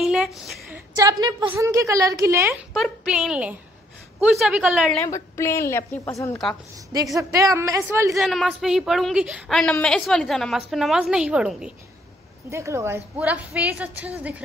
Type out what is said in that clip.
लें, चाहे अपने पसंद के कलर की लें, पर प्लेन लें, कोई सा भी कलर लें बट प्लेन लें अपनी पसंद का। देख सकते हैं अब मैं इस वाली नमाज पे ही पढ़ूंगी एंड अब मैं इस वाली नमाज पे नमाज नहीं पढ़ूंगी। देख लो गाइस, पूरा फेस अच्छे से दिख रहा।